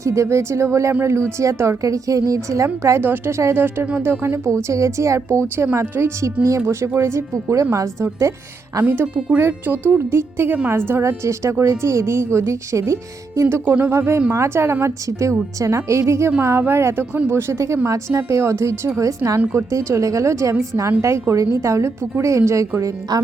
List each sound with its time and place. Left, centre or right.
0.0 s a woman's voice: right
3.0 s a woman's voice: right
5.8 s a woman's voice: right
8.8 s a woman's voice: right
13.7 s a woman's voice: right